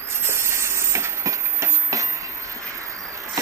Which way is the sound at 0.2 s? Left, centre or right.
Right.